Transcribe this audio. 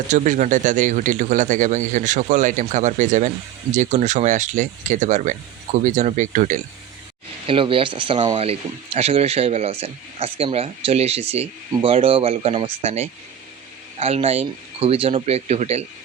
24 ঘন্টায় তাদের এই হোটেলটি খোলা থাকে এবং এখানে সকল আইটেম খাবার পেয়ে যাবেন, যে কোনো সময় আসলে খেতে পারবেন। খুবই জনপ্রিয় একটি hotel. Hello viewers, আসসালামু আলাইকুম। আশা করি সবাই ভালো আছেন। আজকে আমরা চলে এসেছি বড় বালুকা নামক স্থানে আল নাইম, খুবই জনপ্রিয় একটি হোটেল।